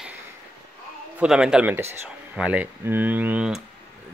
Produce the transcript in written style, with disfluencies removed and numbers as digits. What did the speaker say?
Fundamentalmente es eso, ¿vale?